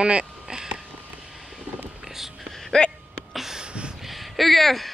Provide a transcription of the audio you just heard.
On it. Right. Here we go.